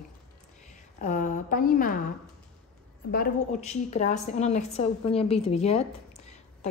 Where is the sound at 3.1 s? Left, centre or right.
Left.